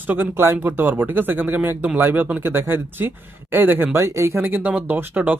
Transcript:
Token claim করতে পারবো, ঠিক আছে? এখান থেকে আমি একদম লাইভে আপনাকে দেখাই দিচ্ছি। এই দেখেন ভাই, এইখানে কিন্তু আমার 10টা ডগস।